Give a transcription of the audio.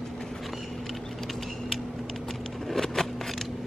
(no speech)